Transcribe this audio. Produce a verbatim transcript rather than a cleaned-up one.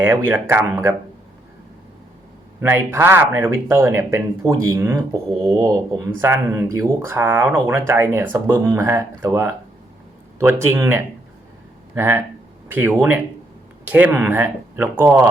วีรกรรมครับ ในภาพในทวิตเตอร์เนี่ยเป็นผู้หญิง โอ้โห ผมสั้นผิวขาวหน้าอกหน้าใจเนี่ยสะบึมฮะ แต่ว่า ตัวจริงเนี่ย นะฮะผิวเนี่ย เข้มฮะ แล้วก็